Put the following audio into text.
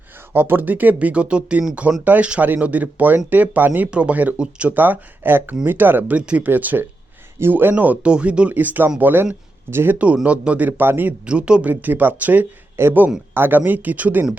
অপরদিকে বিগত 3 ঘন্টায় সারি নদীর পয়েন্টে পানি প্রবাহের উচ্চতা 1 মিটার বৃদ্ধি পেয়েছে। ইউএনও তৌহিদুল ইসলাম বলেন, যেহেতু নদ নদীর পানি দ্রুত বৃদ্ধি পাচ্ছে এবং আগামী কিছুদিন।